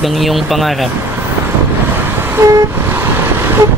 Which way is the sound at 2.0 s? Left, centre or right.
Right.